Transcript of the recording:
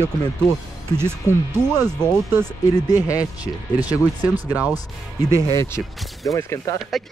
Comentou que o disco com duas voltas ele derrete. Ele chegou a 800 graus e derrete. Deu uma esquentada. Ai.